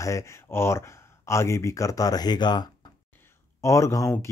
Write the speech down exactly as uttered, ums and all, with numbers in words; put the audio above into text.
है और आगे भी करता रहेगा। और गांव की।